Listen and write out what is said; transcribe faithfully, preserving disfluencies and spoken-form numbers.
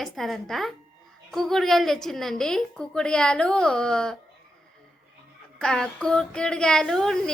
చేస్తారంట. కుక్కుడుకాయలు తెచ్చిందండి. కుక్కుడుకాయలు కుక్కుడుకాయలు.